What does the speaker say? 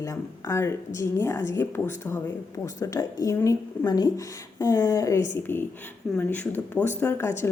আর ঝিঙে আজকে পোস্ত হবে। পোস্তটা ইউনিক মানে রেসিপি, মানে শুধু পোস্ত আর কাঁচা।